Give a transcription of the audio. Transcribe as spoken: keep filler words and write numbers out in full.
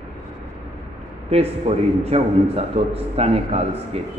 तेच परीन जेवण जातच ताणें काल्स घेतली.